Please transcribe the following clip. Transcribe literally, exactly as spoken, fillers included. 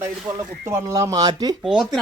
ഇതുപോലുള്ള കുത്തുപാടെല്ലാം മാറ്റി പോത്തിന്.